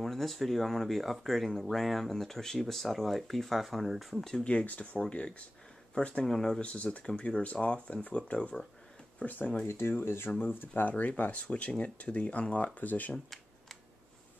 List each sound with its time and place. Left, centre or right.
0.0 s speech: centre
4.5 s speech: left
6.2 s speech: centre
6.6 s speech: left
9.2 s speech: left
9.7 s speech: left
10.8 s speech: left